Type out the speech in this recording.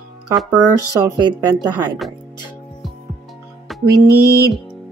Copper sulfate pentahydrate. We need